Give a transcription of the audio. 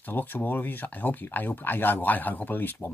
To look to all of you. I hope at least one.